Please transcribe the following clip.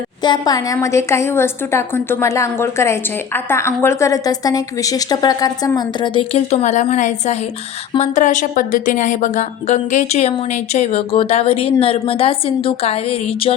त्या पाण्यामध्ये काही वस्तू टाकून तुम्हाला आंघोळ करायची आहे. आता आंघोळ करत असताना एक विशिष्ट प्रकारचा मंत्र देखील तुम्हाला म्हणायचा आहे. मंत्र अशा पद्धतीने आहे बघा. गंगेचे यमुने चैव गोदावरी नर्मदा सिंधू कावेरी जल.